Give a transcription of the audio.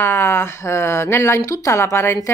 In tutta la parentela.